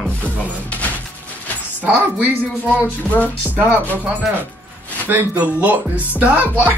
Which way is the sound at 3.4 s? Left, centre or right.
Right.